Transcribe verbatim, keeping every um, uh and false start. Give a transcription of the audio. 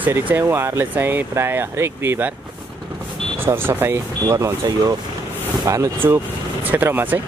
यसरी चाहिँ उहाँहरूले चाहिँ प्राय हरेक बिहिबार सरसफाइ गर्नुहुन्छ यो भानुचोक क्षेत्रमा चाहिँ।